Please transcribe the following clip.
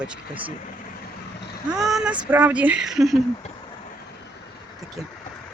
Красиві. А насправді таке.